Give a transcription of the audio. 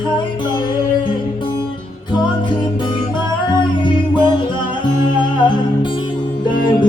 หายไป ขอคืนได้ไหม เวลา ได้หรือ